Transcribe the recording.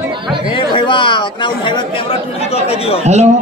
ए भईवा, उतना उठाइबा कैमरा टूट जतो, कह दियो। हेलो।